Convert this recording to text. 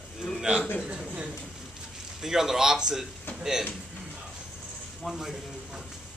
No. I think you're on the opposite end. One-legged.